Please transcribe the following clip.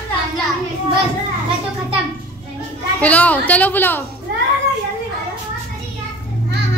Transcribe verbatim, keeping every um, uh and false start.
बस मैं तो खत्म। बुलाओ, चलो बुलाओ।